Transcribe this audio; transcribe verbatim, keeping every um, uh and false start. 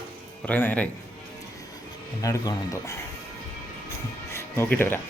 കുറേ നേരമായി, എന്നാ എടുക്കുകയാണെന്തോ, നോക്കിയിട്ട് വരാം.